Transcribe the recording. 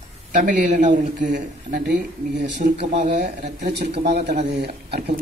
தமிழ் ஈழன் அவர்களுக்கு நன்றி. மிக சுருக்கமாக, ரத்தின சுருக்கமாக தனது அற்புதமான.